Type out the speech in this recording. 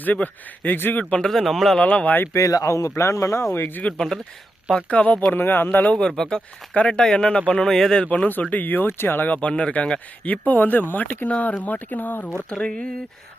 Execute பண்ணுறது நம்மளாலலாம் வாய்ப்பே இல்லை. அவங்க பிளான் பண்ணால் அவங்க எக்ஸிக்யூட் பண்ணுறது பக்காவாக போகிறதுங்க. அந்த அளவுக்கு ஒரு பக்கம் கரெக்டாக என்னென்ன பண்ணணும், ஏது எது பண்ணணும்னு சொல்லிட்டு யோசிச்சு அழகாக பண்ணிருக்காங்க. இப்போ வந்து மாட்டிக்கினார் மாட்டிக்கினார் ஒருத்தர்.